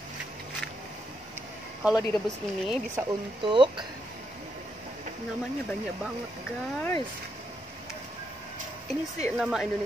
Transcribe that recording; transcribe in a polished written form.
Kalau direbus ini bisa untuk, namanya banyak banget guys. Ini sih nama Indonesia.